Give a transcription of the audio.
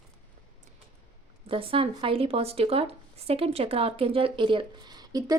The Sun, highly positive card. Second chakra, Archangel Ariel. ఇద్దరు.